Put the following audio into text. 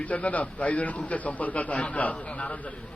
विचारलं ना, काही जण तुमच्या संपर्कात आहेत का?